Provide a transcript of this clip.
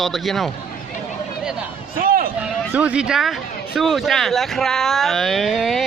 ต่อตะเคียนเอา สู้ สู้สิจ้าสู้จ้า แล้วครับ เอ้ย